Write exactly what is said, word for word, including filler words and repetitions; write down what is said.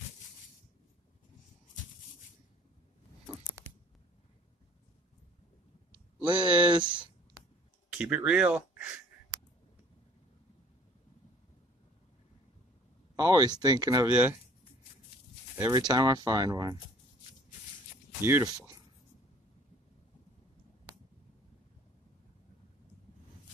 Liz! Keep it real. Always thinking of you. Every time I find one. Beautiful.